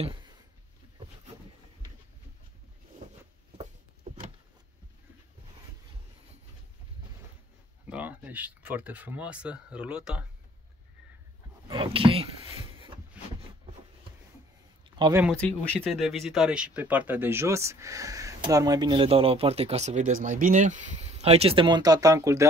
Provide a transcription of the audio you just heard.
Da, deci foarte frumoasă rulota. Ok. Avem ușițe de vizitare și pe partea de jos, dar mai bine le dau la o parte ca să vedeți mai bine. Aici este montat tancul de